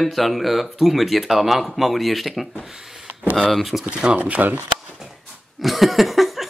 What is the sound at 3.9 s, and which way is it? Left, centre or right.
Speech, right.